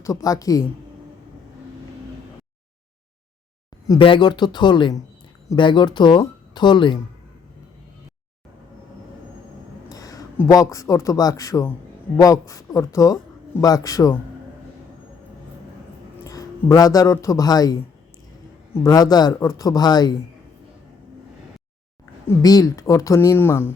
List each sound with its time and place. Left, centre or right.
0.0 s a man's voice: centre
3.8 s speech: centre
9.9 s a man's voice: centre
16.2 s a man's voice: centre
22.3 s a man's voice: centre